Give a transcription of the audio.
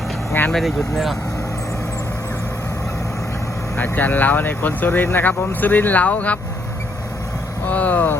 งานไม่ได้หยุดเลยเนาะ อาจารย์เหลาในคนสุรินทร์นะครับ ผมสุรินทร์เหลาครับ โอ้